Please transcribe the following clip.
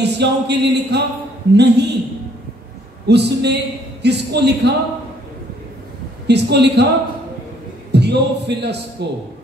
कलीसियाओं के लिए लिखा? नहीं, उसने किसको लिखा? किसको लिखा? थियोफिलस को।